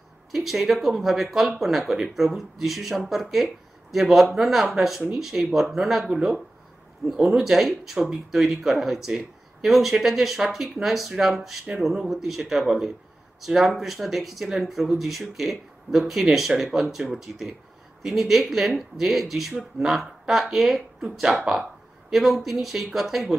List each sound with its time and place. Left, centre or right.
0.3 s speech: centre